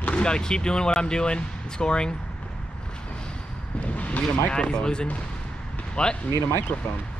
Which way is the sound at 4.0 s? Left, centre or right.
Left.